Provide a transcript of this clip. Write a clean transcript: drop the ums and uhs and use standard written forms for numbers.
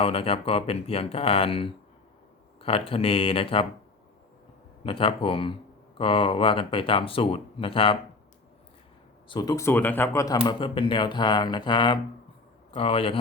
นะครับ ก็เป็นเพียงการ คาดคะเนนะครับ ผมก็ว่ากันไปตามสูตรนะครับ สูตรทุกสูตรนะครับ ก็ทำมาเพื่อเป็นแนวทางนะครับ ก็อยาก